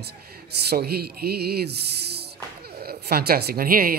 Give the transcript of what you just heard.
So he is fantastic. And here he